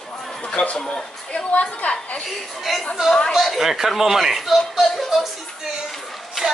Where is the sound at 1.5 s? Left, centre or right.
Left.